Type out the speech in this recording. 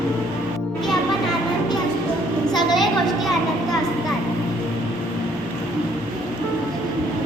की आपण आनंदी असतो, सगळे गोष्टी आनंद असतात.